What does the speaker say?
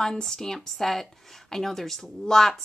Fun stamp set. I know there's lots